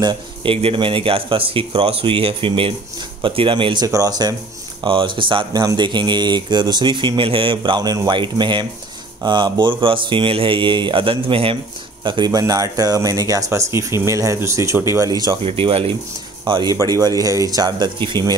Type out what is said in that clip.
1-1.5 महीने के आसपास की क्रॉस हुई है फीमेल, पतीरा मेल से क्रॉस है। और इसके साथ में हम देखेंगे एक दूसरी फीमेल है, brown and white में है, bore cross female है, ये अदंत में है, तकरीबन 8 महीने के आसपास की फ़ीमेल है। दूसरी छोटी वाली चॉकलेटी वाली, और ये बड़ी वाली है, ये 4 दांत की फ़ीमेल।